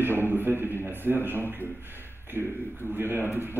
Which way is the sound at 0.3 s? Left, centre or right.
Right.